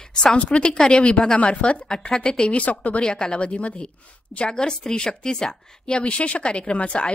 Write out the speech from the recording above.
सांस्कृतिक कार्य विभागामार्फत 18 ते 23 ऑक्टोबर या कालावधीमध्ये जागर स्त्री शक्तीचा या विशेष कार्यक्रमाचं.